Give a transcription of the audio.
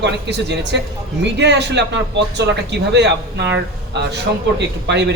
অনেক কিছু জেনেছে। মিডিয়ায় আসলে আপনার পথ চলাটা কিভাবে, আপনার সম্পর্কে একটু পারিবারিক।